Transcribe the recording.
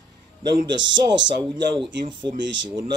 Na hu the source a wonya wo information wo.